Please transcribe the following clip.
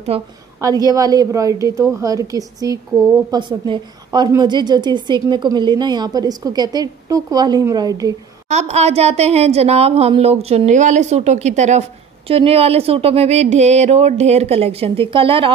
था। और ये वाली एम्ब्रॉयडरी तो हर किसी को पसंद है। और मुझे जो चीज़ सीखने को मिली ना यहाँ पर, इसको कहते हैं टुक वाली एम्ब्रॉयडरी। अब आ जाते हैं जनाब हम लोग चुन्नी वाले सूटों की तरफ। चुन्नी वाले सूटों में भी ढेरों ढेर कलेक्शन थी। कलर।